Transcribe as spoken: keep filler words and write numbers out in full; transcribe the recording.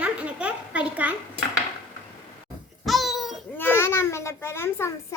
എനിക്ക് പഠിക്കാൻ. ഞാൻ അമ്മേന്റെ സംസാ.